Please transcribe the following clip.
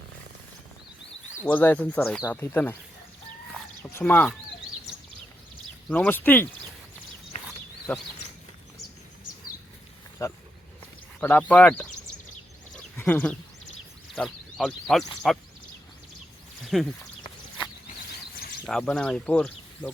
वजायचं आणि चरायचं. आता इथं नाही. अक्षमा, नमस्ती. चल चल, पटापट चल. हल हल हल. गाभण आहे माझी पोर.